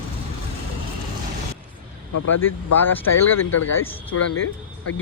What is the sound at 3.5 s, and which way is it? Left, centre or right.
Speech, left.